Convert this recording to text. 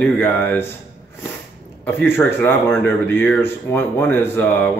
New guys, a few tricks that I've learned over the years. One is